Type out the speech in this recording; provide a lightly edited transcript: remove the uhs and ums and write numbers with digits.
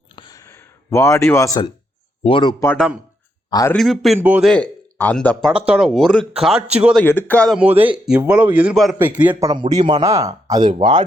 வாடிவாசல் ஒரு படம் அறிவிப்பின் போதே அந்த படத்தோட ஒரு காட்சி கூட எடுக்காத போதே இவ்வளவு எதிர்பார்ப்பை கிரியேட் பண்ண முடியுமானா அது வாடி.